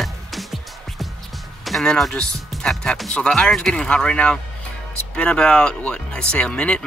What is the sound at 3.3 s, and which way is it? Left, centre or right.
Speech, centre.